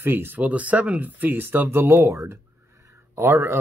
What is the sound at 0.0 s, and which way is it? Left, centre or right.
Speech, right.